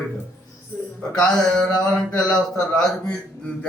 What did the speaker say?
రావాలంటే ఎలా వస్తారు? రాజు మీ.